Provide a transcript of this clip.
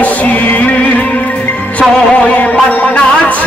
雪，再問那。